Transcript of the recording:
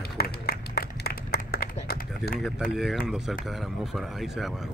Fue. Ya tienen que estar llegando cerca de la atmósfera. Ahí se apagó.